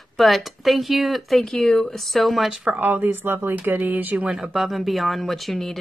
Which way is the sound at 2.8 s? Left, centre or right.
Right.